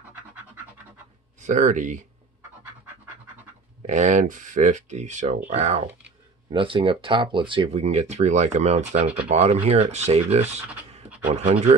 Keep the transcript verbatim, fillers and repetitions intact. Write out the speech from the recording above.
thirty, and fifty. So, wow. Nothing up top. Let's see if we can get three like amounts down at the bottom here. Save this. one hundred.